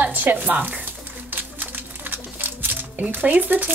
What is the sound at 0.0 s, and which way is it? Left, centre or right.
Speech, right.